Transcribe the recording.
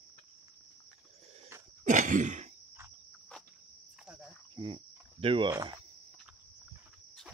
Do.